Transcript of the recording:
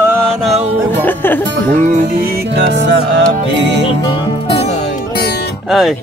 Kung hindi ka sa akin. Ay.